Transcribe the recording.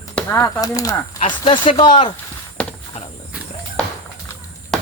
না, তা দিন না। আস্তে আস্তে কর।